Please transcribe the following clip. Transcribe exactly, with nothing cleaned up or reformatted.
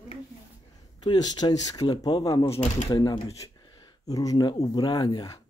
Tu jest część sklepowa, można tutaj nabyć różne ubrania.